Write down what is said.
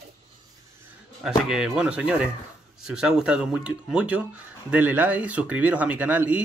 Así que bueno, señores, si os ha gustado mucho, mucho, denle like, suscribiros a mi canal y